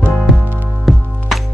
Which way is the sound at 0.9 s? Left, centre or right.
Centre.